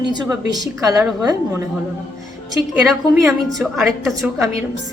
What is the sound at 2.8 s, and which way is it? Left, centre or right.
A woman's voice, centre.